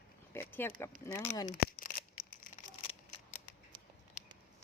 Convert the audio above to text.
เปรียบเทียบกับเนื้อเงิน